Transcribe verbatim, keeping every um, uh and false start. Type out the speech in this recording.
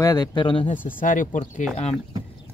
Puede, pero no es necesario porque um,